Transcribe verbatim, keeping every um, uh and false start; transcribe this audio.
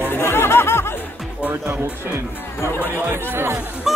Or a double chin. Nobody likes those.